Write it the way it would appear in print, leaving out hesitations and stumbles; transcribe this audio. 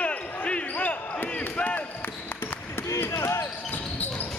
Defense! Defense!